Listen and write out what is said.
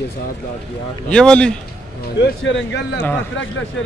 7 लाख की, 8 लाख। ये वाली? हाँ।